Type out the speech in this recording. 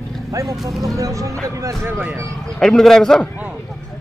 भाइ म सङ्गीता बिमार छ भाइ, एडमिट गराएको छ?